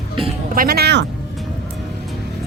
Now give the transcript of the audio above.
ต่อไปมะนาว